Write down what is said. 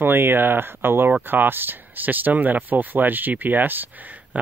Definitely a lower cost system than a full-fledged GPS.